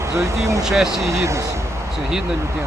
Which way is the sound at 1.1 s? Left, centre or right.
Right.